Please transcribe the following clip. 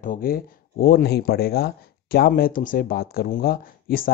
बैठोगे, वो नहीं पढ़ेगा, क्या मैं तुमसे बात करूंगा। ये।